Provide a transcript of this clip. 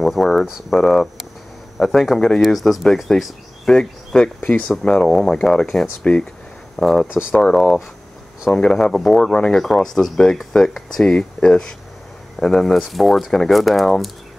With words, but I think I'm going to use this big thick piece of metal. Oh my god, I can't speak. To start off. So I'm going to have a board running across this big thick T-ish, and then this board's going to go down.